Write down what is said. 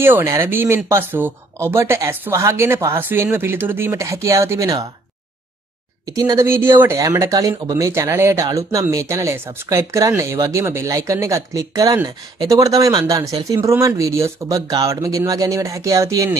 Video නැරඹීමෙන් පසු ඔබට ඇස් වහගෙන පහසුවෙන්ම පිළිතුරු දීමට හැකියාව තිබෙනවා. ඉතින් අද වීඩියෝවට යෑමට කලින් ඔබ මේ චැනලයට අලුත් නම් මේ චැනලය සබ්ස්ක්‍රයිබ් කරන්න, ඒ වගේම බෙල් අයිකන් එකත් ක්ලික් කරන්න. එතකොට තමයි මම දාන self improvement videos ඔබ ගාවටම ගෙන්වා ගැනීමට හැකියාව තියෙන්නේ.